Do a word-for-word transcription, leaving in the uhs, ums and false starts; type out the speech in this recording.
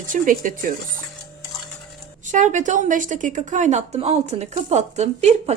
için bekletiyoruz. Şerbeti on beş dakika kaynattım, altını kapattım. Bir